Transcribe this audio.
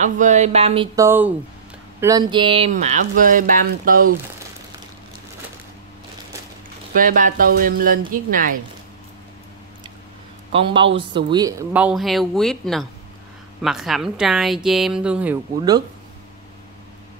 V34 lên cho em mã V34. V34 em lên chiếc này. Con bâu heo quýt nè, mặt khảm trai cho em, thương hiệu của Đức.